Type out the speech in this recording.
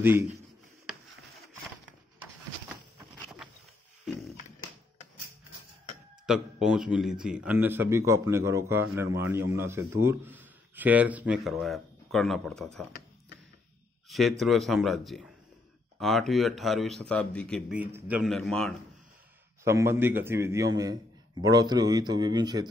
नदी तक पहुंच मिली थी। अन्य सभी को अपने घरों का निर्माण यमुना से दूर शहर में करना पड़ता था। क्षेत्र व साम्राज्य। 8वीं 18वीं शताब्दी के बीच जब निर्माण संबंधी गतिविधियों में बढ़ोतरी हुई तो विभिन्न क्षेत्रों।